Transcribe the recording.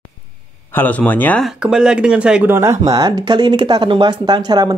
Halo semuanya, kembali lagi dengan saya Gunawan Ahmad. Kali ini kita akan membahas tentang cara.